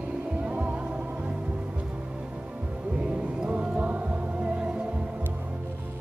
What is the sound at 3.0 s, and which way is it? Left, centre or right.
Music, centre.